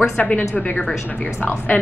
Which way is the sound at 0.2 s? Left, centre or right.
Left.